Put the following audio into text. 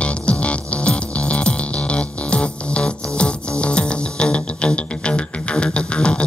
(no speech)